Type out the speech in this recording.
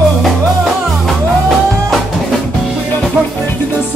We done come into this.